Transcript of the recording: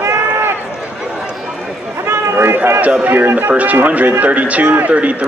Very packed up here in the first 200, 32-33.